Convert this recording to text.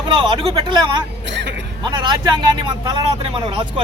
అడుగు పెట్టలేమా? మన రాజ్యాంగాన్ని, మన తలరాతని మనం రాసుకో.